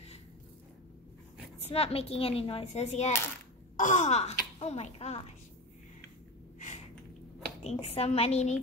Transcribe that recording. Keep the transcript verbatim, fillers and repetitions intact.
It's not making any noises yet. Ah, oh, oh my gosh. I think some money needs.